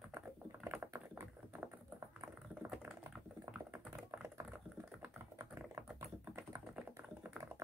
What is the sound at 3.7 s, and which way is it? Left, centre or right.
Computer keyboard, right.